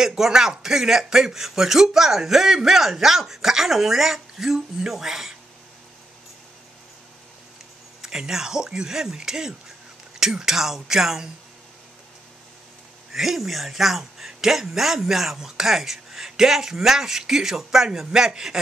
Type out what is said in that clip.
Go around picking at people, but you better leave me alone, 'cause I don't like you no how. And I hope you hear me too, Too Tall Jones. Leave me alone. That's my medication. That's my schizophrenia medicine.